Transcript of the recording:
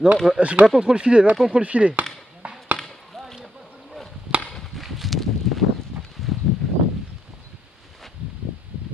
Non, va contre le filet, va contre le filet.